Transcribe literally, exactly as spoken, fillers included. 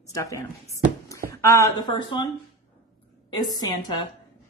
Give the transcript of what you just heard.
stuffed animals. Uh, the first one is Santa.